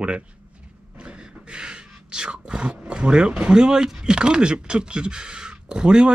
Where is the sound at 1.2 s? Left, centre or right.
Right.